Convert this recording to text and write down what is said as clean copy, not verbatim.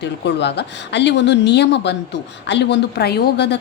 ತಿಳ್ಕೊಳ್ಳುವಾಗ ಅಲ್ಲಿ ಒಂದು ನಿಯಮ ಬಂತು, ಅಲ್ಲಿ ಒಂದು ಪ್ರಯೋಗದ.